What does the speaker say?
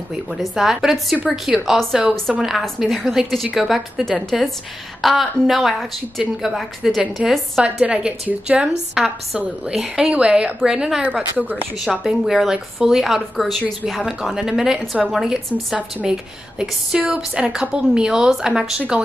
Wait, what is that? But it's super cute. Also, someone asked me, they were like, did you go back to the dentist? No, I actually didn't go back to the dentist, but did I get tooth gems? Absolutely. Anyway, Brandon and I are about to go grocery shopping. We are like fully out of groceries. We haven't gone in a minute, and so I want to get some stuff to make like soups and a couple meals. I'm actually going